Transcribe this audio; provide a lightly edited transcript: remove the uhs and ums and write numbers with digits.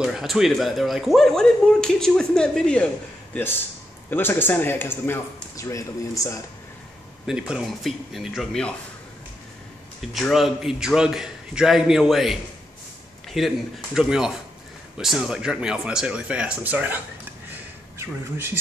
I tweeted about it. They were like, what did Mark hit you with in that video? This. It looks like a Santa hat because the mouth is red on the inside. Then he put it on my feet and he drugged me off. He dragged me away. He didn't drug me off, which sounds like jerk me off when I say it really fast. I'm sorry about that. It's rude. What did she